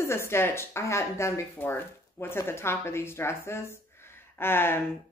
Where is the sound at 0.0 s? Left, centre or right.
Left.